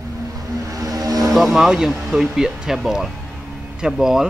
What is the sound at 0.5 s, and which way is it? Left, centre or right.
Vehicle, right.